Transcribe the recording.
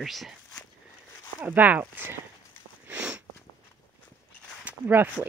About. Roughly.